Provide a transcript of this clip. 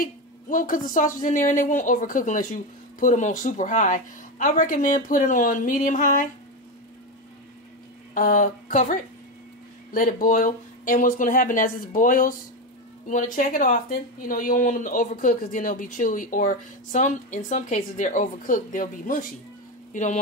Well, because the sausage in there and they won't overcook unless you put them on super high. I recommend putting on medium high. Cover it. Let it boil. And what's going to happen as it boils, you want to check it often. You know, you don't want them to overcook because then they'll be chewy. Or in some cases they're overcooked, they'll be mushy. You don't want